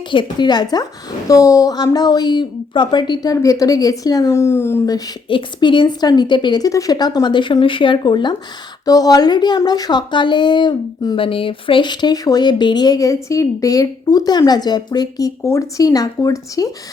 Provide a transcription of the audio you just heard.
ক্ষেত্রী রাজা। তো আমরা ওই প্রপার্টিটার ভেতরে গেছিলাম এবং এক্সপিরিয়েন্সটা নিতে পেরেছি, তো সেটাও তোমাদের সঙ্গে শেয়ার করলাম। তো অলরেডি আমরা সকালে মানে ফ্রেশ ট্রেশ হয়ে বেরিয়ে গেছি। ডে 2-তে আমরা জয়পুরে কী করছি না করছি।